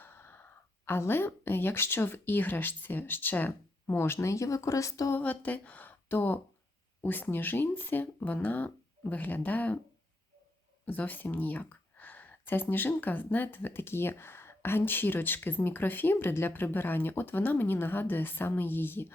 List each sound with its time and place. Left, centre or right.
0.0 s speech: left
5.1 s speech: left
10.8 s speech: left